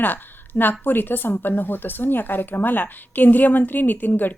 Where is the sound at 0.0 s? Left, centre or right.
Left.